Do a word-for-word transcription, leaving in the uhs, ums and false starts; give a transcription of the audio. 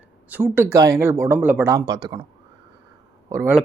சூட்டு காயங்கள் உடம்புல படாமல் பார்த்துக்கணும். ஒருவேளை.